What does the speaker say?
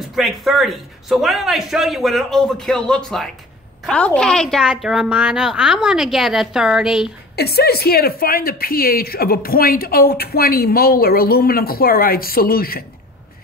Break 30. So why don't I show you what an overkill looks like? Come along. Dr. Romano, I want to get a 30. It says here to find the pH of a 0.020 molar aluminum chloride solution.